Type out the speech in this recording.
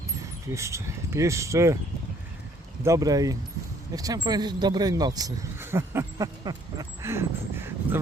Piszczy, piszczy. Dobrej, ja chciałem powiedzieć dobrej nocy.